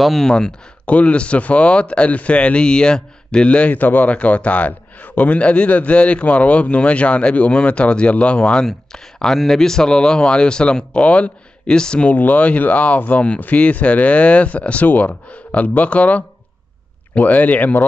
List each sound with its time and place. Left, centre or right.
0.0 s speech: centre
0.8 s speech: left
3.7 s speech: left
8.6 s speech: centre
12.1 s speech: left